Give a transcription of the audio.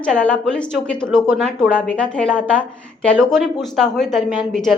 Chalala police ચોકી લોકોના ટોળા ભેગા થયેલા હતા. ત્યાં લોકોને પૂછતા હોય દરમિયાન બીજલ.